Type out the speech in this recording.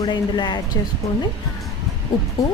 కూడా ఇందులో యాడ్ చేసుకొని ఉప్పు.